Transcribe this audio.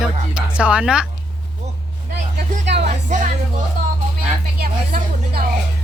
สอนเนาะ ได้ก็คือเก่าอ่ะเพราะว่าโตต่อของแม่ไปแก้มไปทั้งหมดคือเก่า